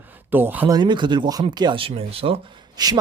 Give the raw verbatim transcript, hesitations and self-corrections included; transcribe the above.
또 하나님이 그들과 함께 하시면서 희망.